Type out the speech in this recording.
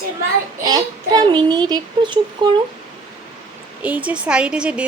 একটা মিনিট একটু চুপ করো। এই যে সাইডে যে।